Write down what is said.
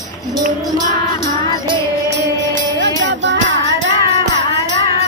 Guru Mahadev. Hara.